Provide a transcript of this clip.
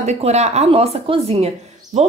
Decorar a nossa cozinha. Vou